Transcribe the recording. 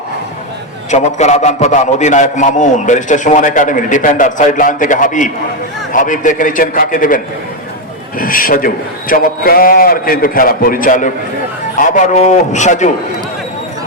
চমৎকার আদান প্রদান, অধিনায়ক মামুন, ব্যারিস্টার সুমন একাডেমির defender side line থেকে হাবিব, হাবিব দেখে নিচ্ছেন কাকে দেবেন, সাজু। চমৎকার কিন্তু খেলা পরিচালক, আবারও সাজু।